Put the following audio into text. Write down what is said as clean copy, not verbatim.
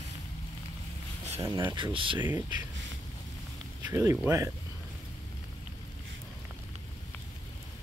Is that natural sage? It's really wet.